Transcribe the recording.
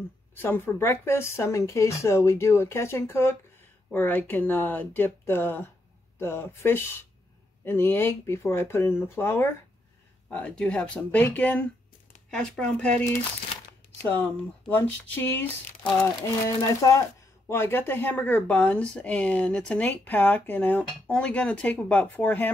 Some for breakfast, some in case we do a catch and cook, where I can dip the fish in the egg before I put it in the flour. I do have some bacon, hash brown patties, some lunch cheese, and I thought, well, I got the hamburger buns, and it's an 8-pack, and I'm only going to take about 4